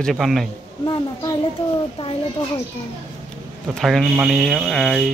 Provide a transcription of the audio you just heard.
খুঁজে পান নাই? না না, পাইলে তো হয়তো। তো থাকেন মানে এই।